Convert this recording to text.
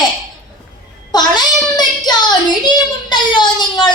പണയം വെക്കാൻ ഇനിയുമുണ്ടല്ലോ നിങ്ങൾ.